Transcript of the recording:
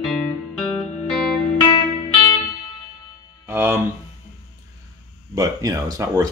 But, you know, it's not worth